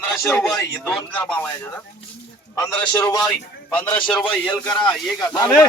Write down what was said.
1500 रुपये, दोन करा मामा याच्यात. 1500 रुपये, 1500 रुपये एल करा, 1000 रुपये.